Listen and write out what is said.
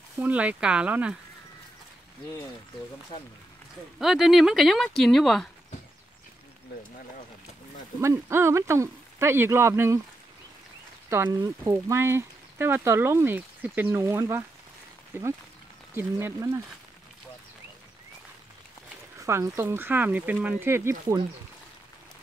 หุ่นไลกาแล้วนะ นี่ตัวสำคัญ เออ แต่นี่มันก็ยังมากินอยู่บ่ เริ่มมาแล้วครับ มันมา มัน เออ มันต้อง แต่อีกรอบหนึ่ง ตอนปลูกใหม่ แต่ว่าตอนลงนี่สิเป็นหนูมันปะ สิมากินเม็ดมันนะ ฝั่งตรงข้ามนี่เป็นมันเทศญี่ปุ่น